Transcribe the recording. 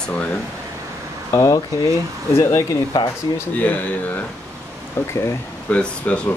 Excellent. Okay. Is it like an epoxy or something? Yeah, yeah. Okay. But it's special.